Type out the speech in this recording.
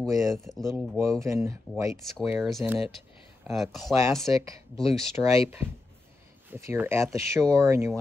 With little woven white squares in it. Classic blue stripe. If you're at the shore and you want